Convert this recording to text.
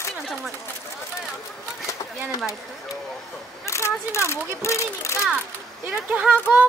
하시면 정말 미안해 마이크. 이렇게 하시면 목이 풀리니까 이렇게 하고.